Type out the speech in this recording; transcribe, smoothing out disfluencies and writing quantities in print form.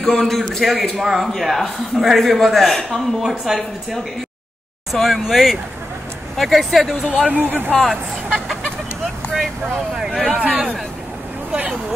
Go and do the tailgate tomorrow. Yeah. How do you feel about that? I'm more excited for the tailgate. Sorry I'm late. Like I said, there was a lot of moving parts. You look great, bro. Oh my God. You look like a